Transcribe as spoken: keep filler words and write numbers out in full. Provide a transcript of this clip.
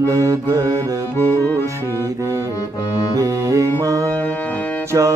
ગરબો શિરે અંબે માં.